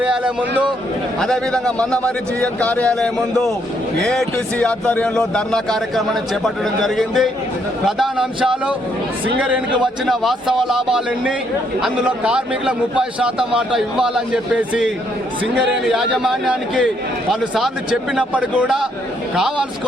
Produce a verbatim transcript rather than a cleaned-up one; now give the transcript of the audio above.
కార్యాలయం ముందు, అదేవిధంగా మందమర్రి జీఎం కార్యాలయం ముందు ఏఐటిసి ఆధ్వర్యంలో ధర్నా కార్యక్రమాన్ని చేపట్టడం జరిగింది. ప్రధాన అంశాలు సింగరేణికి వచ్చిన వాస్తవ లాభాలన్నీ, అందులో కార్మికుల ముప్పై శాతం వాటా ఇవ్వాలని చెప్పేసి సింగరేణి యాజమాన్యానికి పలుసార్లు చెప్పినప్పటికీ కూడా కావాల్సుకో.